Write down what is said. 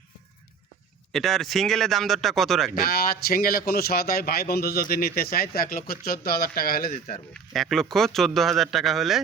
এটার সিঙ্গেলের দাম দরটা কত রাখবেন? এটা সিঙ্গেলে কোনো সদাই ভাই বন্ধু যদি নিতে চায় তো 1,14,000 টাকা হলে দিতে পারবো। 1,14,000 টাকা হলে।